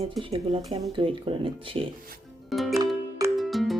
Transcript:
সেগুলোকে আমি গ্রেট করে নিচ্ছি।